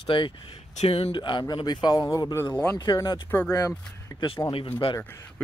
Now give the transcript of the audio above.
Stay tuned. I'm going to be following a little bit of the Lawncare Nuts program. Make this lawn even better.